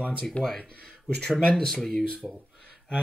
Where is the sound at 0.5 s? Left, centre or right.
Centre.